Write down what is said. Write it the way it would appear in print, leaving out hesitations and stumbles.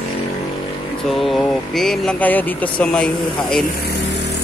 So PM lang kayo dito sa may Hain.